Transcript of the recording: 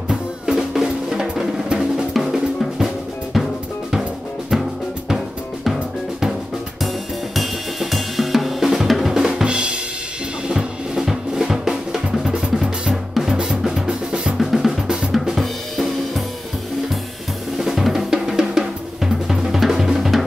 (no speech)